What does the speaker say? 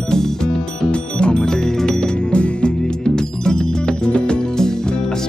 On my day.